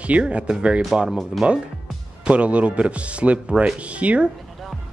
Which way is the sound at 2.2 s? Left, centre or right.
Right.